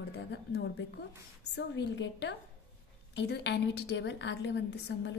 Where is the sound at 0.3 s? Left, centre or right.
Left.